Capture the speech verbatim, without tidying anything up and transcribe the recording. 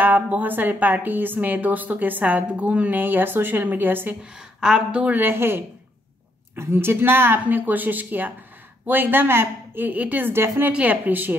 आप बहुत सारे पार्टीज में दोस्तों के साथ घूमने या सोशल मीडिया से आप दूर रहे, जितना आपने कोशिश किया वो एकदम it is definitely appreciate.